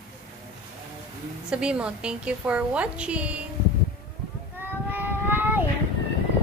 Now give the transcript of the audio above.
Sabi mo, thank you for watching. Bye.